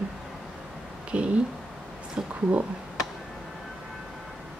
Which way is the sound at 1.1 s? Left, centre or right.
Right.